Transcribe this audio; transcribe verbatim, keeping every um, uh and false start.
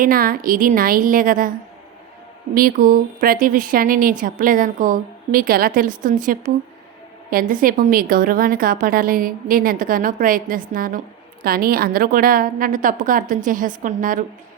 అయినా ఇది నా ఇల్లే కదా. మీకు ప్రతి విషయాన్ని నేను చెప్పలేదనుకో, మీకు ఎలా తెలుస్తుంది చెప్పు? ఎంతసేపు మీ గౌరవాన్ని కాపాడాలని నేను ఎంతగానో ప్రయత్నిస్తున్నాను. కానీ అందరూ కూడా నన్ను తప్పుగా అర్థం చేసేసుకుంటున్నారు.